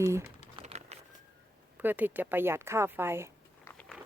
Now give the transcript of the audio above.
เพื่อที่จะประหยัดค่าไฟ